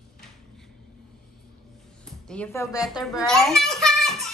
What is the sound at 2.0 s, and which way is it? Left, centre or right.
Music, centre.